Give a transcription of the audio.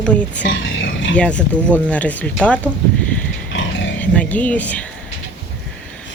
Подобається. Я задоволена результатом. Надіюсь,